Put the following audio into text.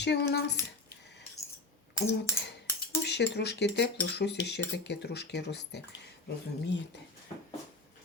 Ще у нас. От. Ну, ще трошки тепло, щось ще таке трошки росте. Розумієте?